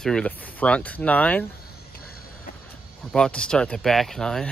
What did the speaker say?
Through the front nine. We're about to start the back nine.